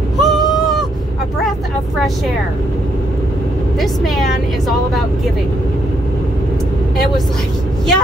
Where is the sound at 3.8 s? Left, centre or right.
Centre.